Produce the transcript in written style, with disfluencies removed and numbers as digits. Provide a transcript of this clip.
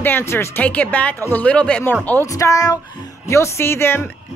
Dancers take it back a little bit more old style. You'll see them.